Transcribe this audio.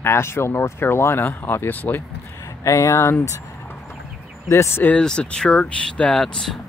Asheville, North Carolina, obviously. And this is a church that